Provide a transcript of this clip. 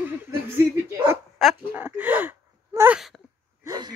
Δεν ψήθηκε.